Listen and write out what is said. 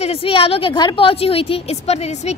तेजस्वी यादव के घर पहुंची हुई थी। इस पर तेजस्वी।